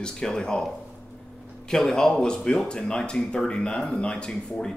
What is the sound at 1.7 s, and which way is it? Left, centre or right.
Speech, centre.